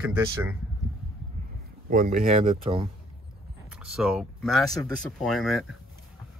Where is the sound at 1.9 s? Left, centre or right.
Right.